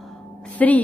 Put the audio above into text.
3.